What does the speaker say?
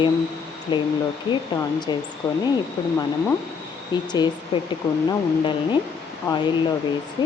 ఫ్లేమ్లోకి turn చేసుకొని ఇప్పుడు మనము ఈ చేసి పెట్టుకున్న ఉండల్ని ఆయిల్లో వేసి.